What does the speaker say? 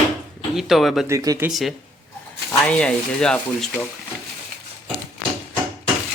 એ તો હવે બધું કંઈ કહીશે. અહીંયા છે જો આ ફૂલ સ્ટોક.